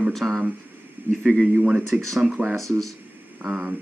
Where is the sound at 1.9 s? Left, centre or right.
Right.